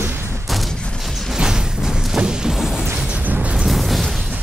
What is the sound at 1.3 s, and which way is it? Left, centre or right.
Music, centre.